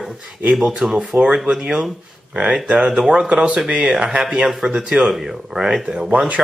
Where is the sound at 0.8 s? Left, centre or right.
Right.